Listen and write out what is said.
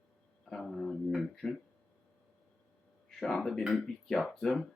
mümkün. Şu anda benim ilk yaptığım.